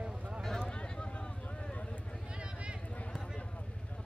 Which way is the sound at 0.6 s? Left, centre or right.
Left.